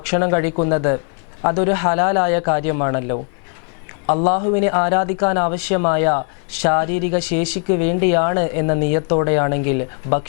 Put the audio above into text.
ഭക്ഷണം കഴിക്കുന്നത് അതൊരു ഹലാലായ കാര്യമാണല്ലോ. അള്ളാഹുവിനെ ആരാധിക്കാൻ ആവശ്യമായ ശാരീരിക ശേഷിക്ക് വേണ്ടിയാണ് എന്ന നിയ്യത്തോടെയാണെങ്കിൽ.